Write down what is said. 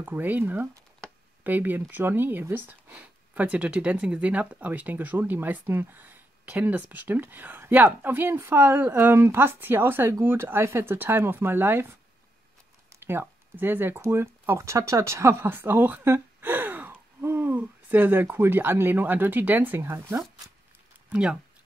Gray, ne? Baby and Johnny, ihr wisst. Falls ihr Dirty Dancing gesehen habt, aber ich denke schon, die meisten kennen das bestimmt. Ja, auf jeden Fall passt hier auch sehr gut. I've had the time of my life. Ja, sehr, sehr cool. Auch Cha-Cha-Cha passt auch. Sehr, sehr cool, die Anlehnung an Dirty Dancing halt, ne? Ja.